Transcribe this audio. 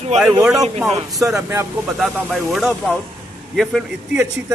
By word of mouth sir, अब मैं आपको बताता हूँ, by word of mouth ये फिल्म इतनी अच्छी।